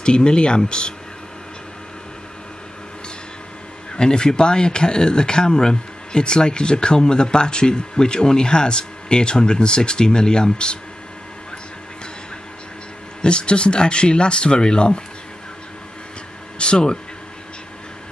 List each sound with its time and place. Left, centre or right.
0.0 s speech: left
3.9 s speech: left
13.2 s speech: left
16.5 s speech: left